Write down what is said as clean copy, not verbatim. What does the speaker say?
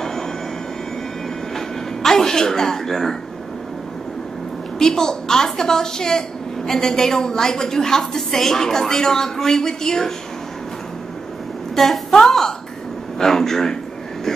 I hate that. For dinner. People ask about shit and then they don't like what you have to say because they don't agree with you. Yes. The fuck? I don't drink.